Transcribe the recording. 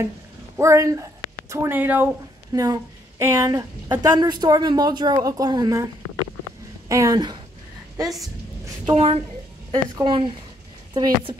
We're in tornado, no, and a thunderstorm in Muldrow, Oklahoma. And this storm is going to be.